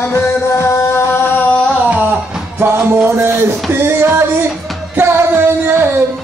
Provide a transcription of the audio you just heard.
Mena, famone sti gali, che veni.